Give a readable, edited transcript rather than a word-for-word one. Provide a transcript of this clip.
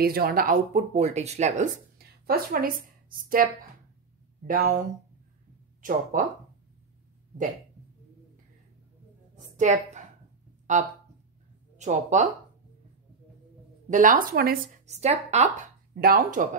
Based on the output voltage levels. First one is step down chopper, then step up chopper. The last one is step up down chopper.